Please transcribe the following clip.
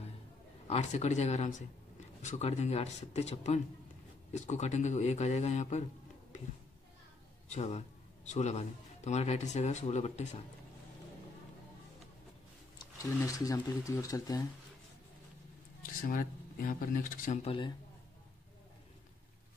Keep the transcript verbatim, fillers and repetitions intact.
आठ से कट जाएगा आराम से, इसको काट देंगे आठ सत्ते छप्पन, इसको काटेंगे तो एक आ जाएगा यहाँ पर, फिर छः बार सोलह बार, तो हमारा राइट आंसर आएगा सोलह बट्टे सात। चलिए नेक्स्ट एग्जाम्पल की ओर चलते हैं। जैसे हमारा यहाँ पर नेक्स्ट एग्जाम्पल है।